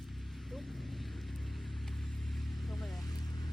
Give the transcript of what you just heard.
จุ๊บ ลงไปเลย